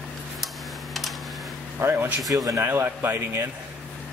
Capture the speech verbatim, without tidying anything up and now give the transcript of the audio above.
All right, once you feel the nylock biting in,